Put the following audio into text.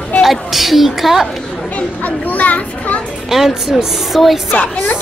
A teacup. And a glass cup. And some soy sauce.